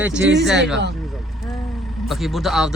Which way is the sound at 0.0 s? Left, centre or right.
Centre.